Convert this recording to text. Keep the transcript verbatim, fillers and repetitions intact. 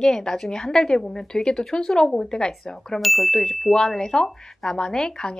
게 나중에 한 달 뒤에 보면 되게 또 촌스러워 보일 때가 있어요. 그러면 그걸 또 이제 보완을 해서 나만의 강의.